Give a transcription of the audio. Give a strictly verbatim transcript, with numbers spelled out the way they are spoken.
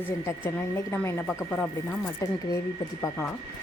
ஜென்டாக் channel. இன்றைக்கி நம்ம என்ன பார்க்க போகிறோம் அப்படின்னா மட்டன் கிரேவி பற்றி பார்க்கலாம்.